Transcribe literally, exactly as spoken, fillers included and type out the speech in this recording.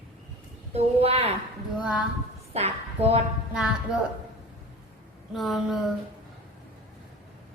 ตัว ตัว สะกด นะโด นอเนอ